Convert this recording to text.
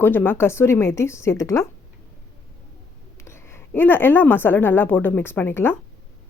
கொஞ்சமாக கஸ்தூரி மேத்தி சேர்த்துக்கலாம். இந்த எல்லா மசாலாவும் நல்லா போட்டு மிக்ஸ் பண்ணிக்கலாம்.